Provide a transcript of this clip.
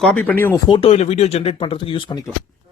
Copy பண்ணி உங்க photo இல்ல வீடியோ ஜென்ரேட் பண்றதுக்கு யூஸ் பண்ணிக்கலாம்.